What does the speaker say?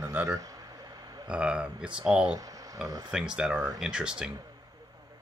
Another. It's all things that are interesting.